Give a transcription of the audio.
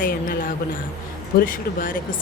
ఉన్నలాగున పురుషుడు భార్యకు.